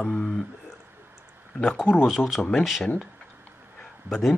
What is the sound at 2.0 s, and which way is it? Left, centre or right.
Speech, centre.